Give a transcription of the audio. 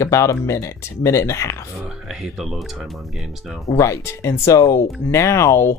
About a minute, minute and a half. Ugh, I hate the load time on games now. Right. And so now